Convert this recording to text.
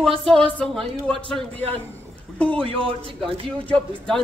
Are so song and you are trying. Pull your trigger and your job is done.